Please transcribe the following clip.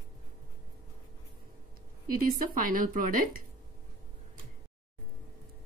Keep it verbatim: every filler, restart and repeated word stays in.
It is the final product.